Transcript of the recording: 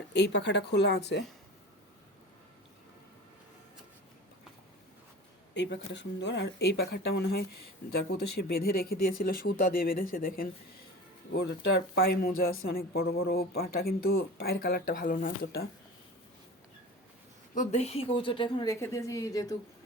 এই পাখাটা খোলা আছে, এই পাখাটা সুন্দর। আর এই পাখাটা মনে হয় যার কবুতর সে বেঁধে রেখে দিয়েছিল, সুতা দিয়ে বেঁধেছে। দেখেন ওটার পায়ে মোজা আছে অনেক বড় বড়, পাটা কিন্তু পায়ের কালারটা ভালো না এতটা। তো দেখি কবুতরটা এখন রেখে দিয়েছি, যেহেতু।